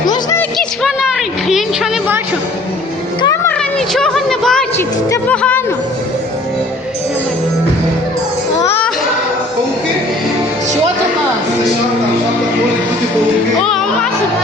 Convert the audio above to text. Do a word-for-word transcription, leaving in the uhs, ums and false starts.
Можна якийсь фонарик? Я нічого не бачу. Камера нічого не бачить, це погано. А, Пауки? Що тут у нас? Це шахта, в шахтах можуть бути пауки. О, у нас.